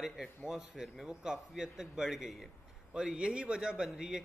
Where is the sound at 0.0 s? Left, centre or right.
Centre.